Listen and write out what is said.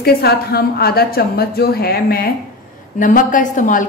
इसके साथ हम आधा चम्मच जो है मैं नमक का इस्तेमाल।